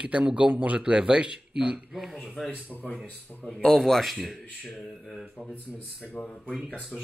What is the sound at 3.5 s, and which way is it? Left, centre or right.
Speech, centre.